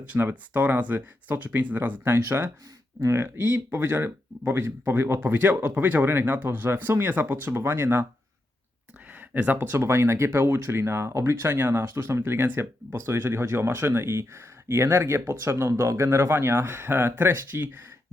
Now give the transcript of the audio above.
Czy nawet 100 razy, 100 czy 500 razy tańsze. I odpowiedział rynek na to, że w sumie zapotrzebowanie na GPU, czyli na obliczenia, na sztuczną inteligencję, po prostu jeżeli chodzi o maszyny i energię potrzebną do generowania treści,